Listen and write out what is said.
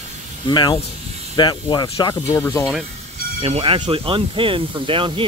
mount that will have shock absorbers on it and will actually unpin from down here.